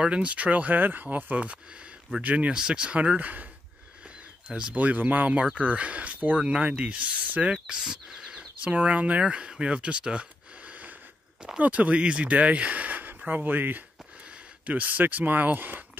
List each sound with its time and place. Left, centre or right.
0.0 s speech: right
1.0 s speech: right
2.5 s speech: centre; by 3.4 s right
4.5 s speech: centre
4.7 s speech: right
7.6 s speech: centre
8.7 s speech: right
10.7 s a sound: right
11.6 s speech: right